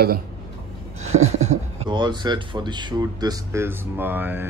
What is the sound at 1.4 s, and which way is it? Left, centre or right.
Speech, centre.